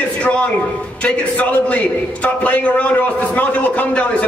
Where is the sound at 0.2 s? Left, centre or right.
Left.